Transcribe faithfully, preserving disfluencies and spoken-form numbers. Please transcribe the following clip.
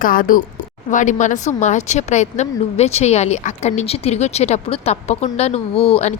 కాదు, వాడి మనసు మార్చే ప్రయత్నం నువ్వే చేయాలి. అక్కడి నుంచి తిరిగి వచ్చేటప్పుడు తప్పకుండా నువ్వు అని.